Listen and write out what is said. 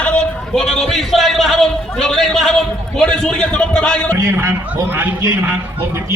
ఓం గోపగోపీశ్వరాయ నమః. ఓం యోగనే నమః. ఓం కోటి సూర్య సమప్రభాయ నమః. ఓం ఆదిత్యై నమః. ఓం.